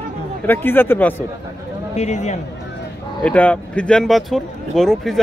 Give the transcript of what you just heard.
এটা কি জাতের বাছুর? ফ্রিজিয়ান। এটা ফ্রিজিয়ান বাছুর, গরু ফ্রিজিয়ান।